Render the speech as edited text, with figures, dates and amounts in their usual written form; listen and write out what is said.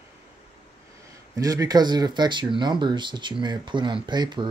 And just because it affects your numbers that you may have put on paper